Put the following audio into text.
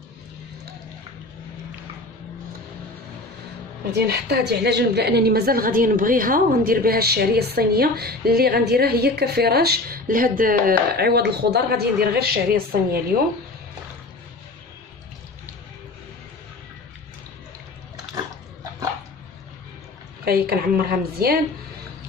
غادي نحط هادي على جنب لأنني مازال غادي نبغيها وغندير بها الشعرية الصينية اللي غنديرها هي كفراش لهاد عوض الخضر. غادي ندير غير الشعرية الصينية اليوم. فهي كنعمرها مزيان.